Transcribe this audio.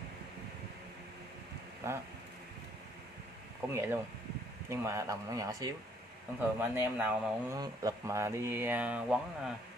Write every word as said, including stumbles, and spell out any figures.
Đó, cũng vậy luôn, nhưng mà đồng nó nhỏ xíu. Thông thường mà anh em nào mà muốn lụp mà đi quấn.